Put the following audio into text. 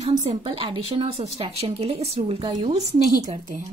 हम simple addition और subtraction के लिए इस रूल का यूज नहीं करते हैं।